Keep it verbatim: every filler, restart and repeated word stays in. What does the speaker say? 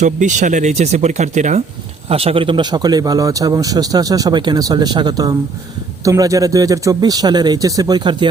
চব্বিশ সালের এইচএসসি পরীক্ষার্থীরা, আশা করি তোমরা সকলেই ভালো আছো এবং সুস্থ আছো। সবাইকে এনএসওয়ার্ল্ডে স্বাগতম। তোমরা যারা দুই হাজার চব্বিশ সালের এইচএসসি পরীক্ষার্থী।